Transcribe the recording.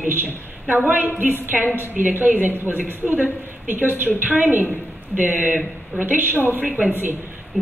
Emission. Now, why this can't be the case and it was excluded? Because through timing the rotational frequency